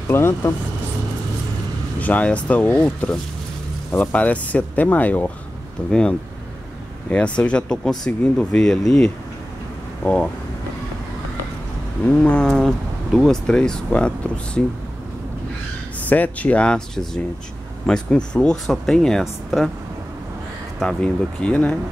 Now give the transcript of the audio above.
Planta. Já esta outra, ela parece ser até maior, tá vendo? Essa eu já tô conseguindo ver ali, ó. Uma, duas, três, quatro, cinco, sete hastes, gente. Mas com flor só tem esta que tá vindo aqui, né?